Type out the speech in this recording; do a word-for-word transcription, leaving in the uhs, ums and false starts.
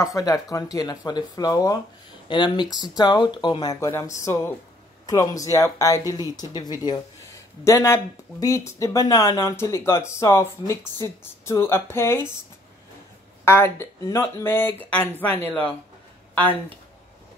Half of that container for the flour, and I mix it out. Oh my god, I'm so clumsy. I, I deleted the video. Then I beat the banana until it got soft, mix it to a paste, add nutmeg and vanilla, and